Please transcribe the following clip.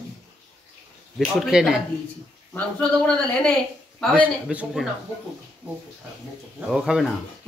Biscuit খেয়ে নে। দিয়েছি, মাংস দেবো না তাহলে, এনে বাবা এনে। বিস্কুট খেয়ে নে। বকুট, বকুট, হ্যাঁ, বকুট না। ও খাবে না।